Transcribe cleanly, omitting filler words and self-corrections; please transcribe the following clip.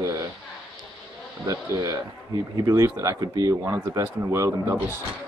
That he believed that I could be one of the best in the world in doubles.